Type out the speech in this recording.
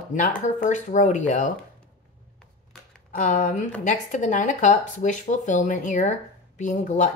Not her first rodeo. Next to the Nine of Cups, wish fulfillment here, being glutton.